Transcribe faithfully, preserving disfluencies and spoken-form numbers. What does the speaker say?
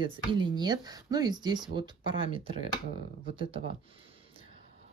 Или нет. Ну и здесь вот параметры, э, вот этого.